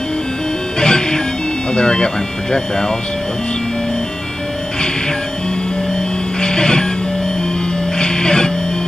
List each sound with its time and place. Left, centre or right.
0.7 s music: centre
1.7 s speech: left
6.4 s music: centre
8.0 s music: centre